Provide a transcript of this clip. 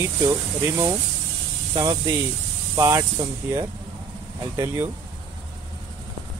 Need to remove some of the parts from here. I'll tell you.